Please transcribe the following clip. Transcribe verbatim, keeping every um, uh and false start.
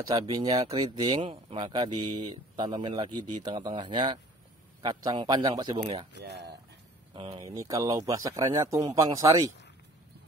Cabenya keriting, maka ditanamin lagi di tengah-tengahnya kacang panjang Pak Sibung ya. Ya. Nah, ini kalau bahasa kerennya tumpang sari.